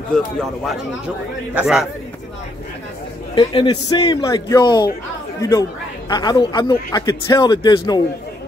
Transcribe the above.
Good for y'all to watch and enjoy. That's how I feel. And it seemed like y'all, you know, I know I could tell that there's no